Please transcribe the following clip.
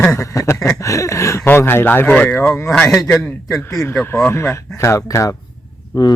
ฮ้องไห้หลายโพด เออ ฮ้องไห้จนตื่นเจ้าของมา ครับ ครับ